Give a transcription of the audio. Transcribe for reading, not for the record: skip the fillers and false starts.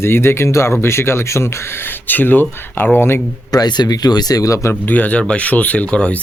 ঈদে কিন্তু আরও বেশি কালেকশন ছিল, আরও অনেক প্রাইসে বিক্রি হয়েছে। এগুলো আপনার 2000-2200 সেল করা হয়েছে।